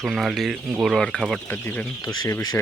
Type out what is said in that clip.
সোনালি গরুয়ার খাবারটা দিবেন, তো সে বিষয়ে।